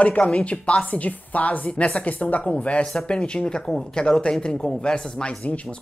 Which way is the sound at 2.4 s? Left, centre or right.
Centre.